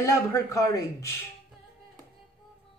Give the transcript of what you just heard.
Love her courage.